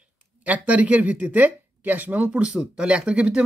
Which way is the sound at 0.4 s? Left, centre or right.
Right.